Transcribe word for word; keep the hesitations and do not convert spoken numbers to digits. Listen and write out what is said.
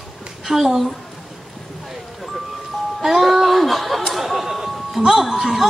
Hello。 Hello。哦。还好。